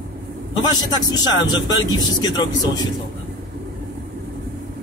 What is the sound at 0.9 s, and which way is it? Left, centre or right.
Speech, centre.